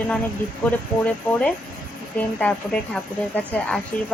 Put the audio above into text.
অনেক ডিপ করে পড়ে পড়ে দেন তারপরে ঠাকুরের কাছে আশীর্বাদ।